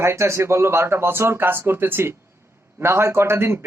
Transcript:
ভাইটা সে বললো 12টা বছর কাজ করতেছি, না হয় কটা দিন।